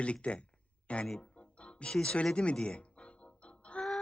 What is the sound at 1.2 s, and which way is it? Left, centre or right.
Music, left.